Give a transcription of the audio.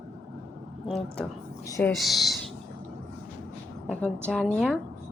এই তো শেষ। এখন চা নিয়ে।